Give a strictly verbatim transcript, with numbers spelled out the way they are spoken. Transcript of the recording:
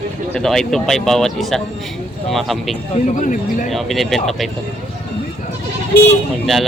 Ito daw ay two five bawat isa ng mga kambing. Yung binibenta pa ito. Magdala.